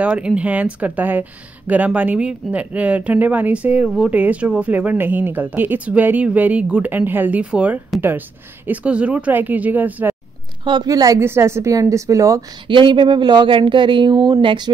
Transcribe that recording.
और इन्हेंस करता है गर्म पानी भी, ठंडे पानी से वो टेस्ट और वो फ्लेवर नहीं निकलता। It's very very good and healthy for winters. इसको ज़रूर ट्राई कीजिएगा। Hope you like this recipe and this vlog. यहीं पे मैं व्लॉग एंड कर रही हूँ। नेक्स्ट।